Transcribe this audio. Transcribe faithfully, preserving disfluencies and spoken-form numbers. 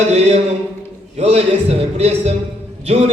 చేయము, యోగా చేస్తాం. ఎప్పుడు చేస్తాం? జూన్.